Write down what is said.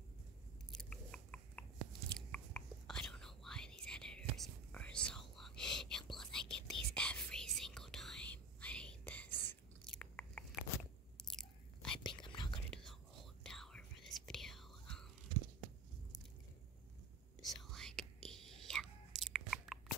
I don't know why these editors are so long. And plus, I get these every single time. I hate this. I think I'm not gonna do the whole tower for this video. Um, so like, yeah.